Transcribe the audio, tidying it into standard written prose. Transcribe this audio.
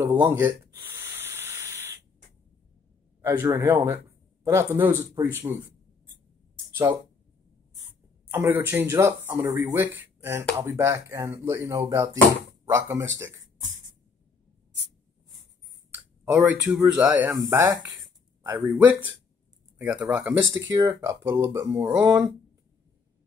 Of a lung hit as you're inhaling it, but out the nose it's pretty smooth. So I'm gonna go change it up. I'm gonna re-wick, and I'll be back and let you know about the Rakaa Mystic. All right, tubers, I am back. I re-wicked. I got the Rakaa Mystic here. I'll put a little bit more on.